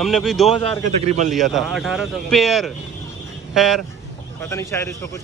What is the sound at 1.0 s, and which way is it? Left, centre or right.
Speech, right.